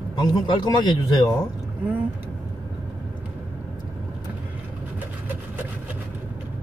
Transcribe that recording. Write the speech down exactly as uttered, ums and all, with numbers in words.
방송 깔끔하게 해주세요. 응.